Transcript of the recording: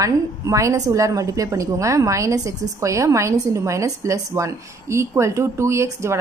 1 minus உள்ளார multiply பண்ணிக்கோங்க. Minus x square minus into minus plus 1 equal to 2x.